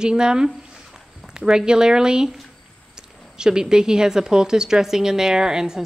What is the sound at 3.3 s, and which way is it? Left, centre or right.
A woman's voice, centre.